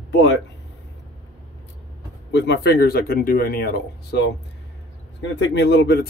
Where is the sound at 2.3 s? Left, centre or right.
Left.